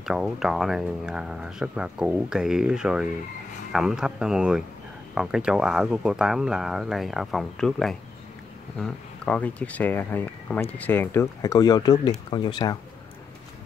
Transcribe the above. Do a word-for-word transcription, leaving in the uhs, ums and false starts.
Chỗ trọ này à, rất là cũ kỹ rồi ẩm thấp đó mọi người. Còn cái chỗ ở của cô Tám là ở đây, ở phòng trước đây. Đó, có cái chiếc xe hay có mấy chiếc xe trước. Hay cô vô trước đi, con vô sau.